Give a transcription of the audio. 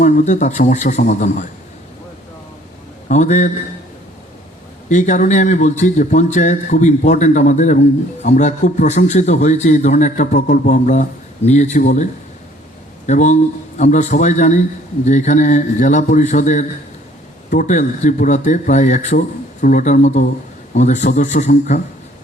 সময়ের মধ্যে তার সমস্যার সমাধান হয়। আমাদের এই কারণে আমি বলছি যে পঞ্চায়েত খুব ইম্পর্ট্যান্ট আমাদের, এবং আমরা খুব প্রশংসিত হয়েছি এই ধরনের একটা প্রকল্প আমরা নিয়েছি বলে। এবং আমরা সবাই জানি যে এখানে জেলা পরিষদের টোটাল ত্রিপুরাতে প্রায় 116টার মতো আমাদের সদস্য সংখ্যা।